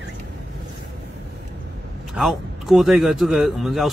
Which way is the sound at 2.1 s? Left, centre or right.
Centre.